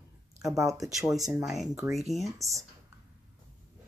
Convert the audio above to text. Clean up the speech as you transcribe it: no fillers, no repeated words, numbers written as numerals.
about the choice in my ingredients.